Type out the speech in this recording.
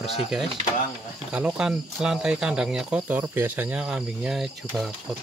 Bersih guys. Kalau kan lantai kandangnya kotor, biasanya kambingnya juga kotor.